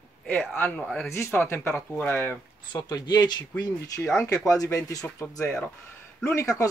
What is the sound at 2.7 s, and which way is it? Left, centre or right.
Speech, left.